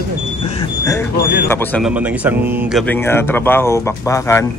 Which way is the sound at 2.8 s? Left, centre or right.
Centre.